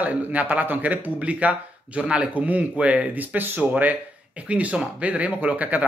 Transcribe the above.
Ne ha parlato anche Repubblica, giornale comunque di spessore, e quindi insomma vedremo quello che accadrà.